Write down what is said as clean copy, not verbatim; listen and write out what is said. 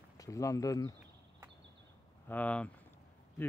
To London.